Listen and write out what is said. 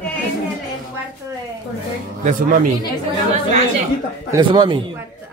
El cuarto de su mami. De su mami.